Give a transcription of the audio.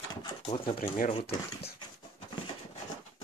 Вот, например, вот этот.